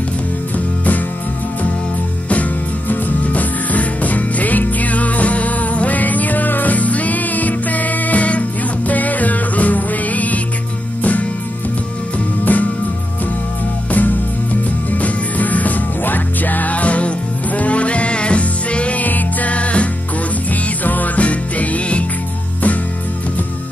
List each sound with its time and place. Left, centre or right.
2.9 s music: left
12.5 s music: left
13.9 s music: left